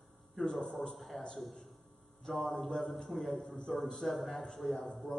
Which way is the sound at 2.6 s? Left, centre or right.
Centre.